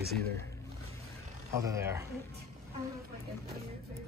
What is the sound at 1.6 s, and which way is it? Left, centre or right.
Speech, centre.